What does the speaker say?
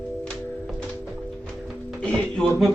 И вот мы.